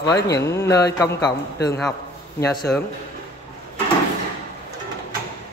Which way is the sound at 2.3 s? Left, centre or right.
Centre.